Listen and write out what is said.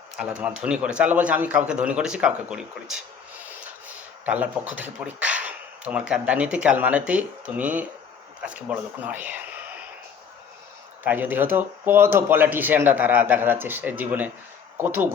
আল্লাহ তোমার ধনী করেছে। আল্লাহ বলছে আমি কাউকে ধনী করেছি, কাউকে গরিব করেছি। আল্লাহর পক্ষ থেকে পরীক্ষা। তোমার কাদ্দানিতে কালমানেতেই তুমি আজকে বড় লোক নয়। তাই যদি হতো কত পলিটিশিয়ানরা তারা দেখা যাচ্ছে সে জীবনে কত।